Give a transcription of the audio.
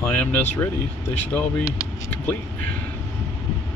IMNest ready, they should all be complete.